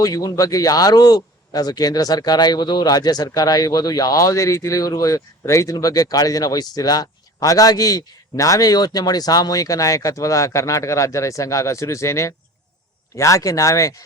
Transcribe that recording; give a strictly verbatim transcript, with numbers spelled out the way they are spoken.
ಇವನ ಬಗ್ಗೆ ಯಾರೂ, ಅದು ಕೇಂದ್ರ ಸರ್ಕಾರ ಇರ್ಬೋದು, ರಾಜ್ಯ ಸರ್ಕಾರ ಇರ್ಬೋದು, ಯಾವುದೇ ರೀತಿಯಲ್ಲಿ ಇವರು ರೈತನ ಬಗ್ಗೆ ಕಾಳಜಿನ ವಹಿಸ್ತಿಲ್ಲ. ಹಾಗಾಗಿ ನಾವೇ ಯೋಚನೆ ಮಾಡಿ ಸಾಮೂಹಿಕ ನಾಯಕತ್ವದ ಕರ್ನಾಟಕ ರಾಜ್ಯ ರೈತ ಸಂಘ ಹಾಗೂ ಹಸಿರು ಸೇನೆ ಯಾಕೆ ನಾವೇ.